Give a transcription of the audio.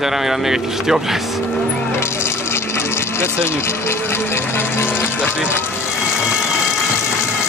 Remélem, még egy kicsit jobb lesz. Köszönjük! Köszi.